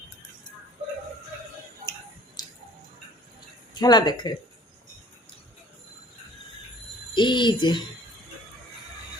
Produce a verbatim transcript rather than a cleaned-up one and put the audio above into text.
খেলা দেখে। এই যে।